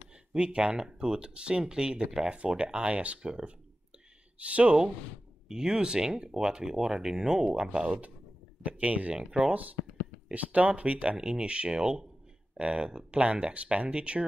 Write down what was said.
We can put simply the graph for the IS curve. So, using what we already know about the Keynesian cross, we start with an initial planned expenditure.